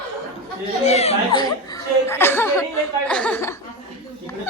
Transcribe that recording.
Steering काय काय? Steering लय पाय. इकडे.